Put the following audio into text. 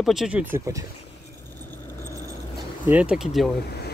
По чуть-чуть сыпать. Я и так и делаю.